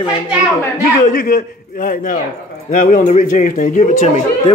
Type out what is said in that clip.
You good, you good. All right, now we on the Rick James thing. Give it to me.